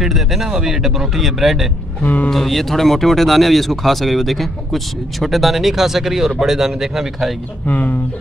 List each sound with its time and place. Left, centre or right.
0.0 s speech: centre
2.3 s speech: centre
7.6 s speech: left